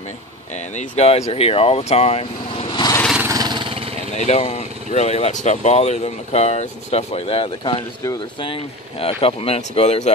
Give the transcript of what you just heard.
And these guys are here all the time, and they don't really let stuff bother them, the cars and stuff like that. They kind of just do their thing. A couple minutes ago there was